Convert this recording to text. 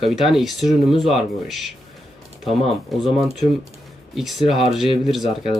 Bir tane iksir ürünümüz varmış. Tamam. O zaman tüm iksiri harcayabiliriz arkadaşlar.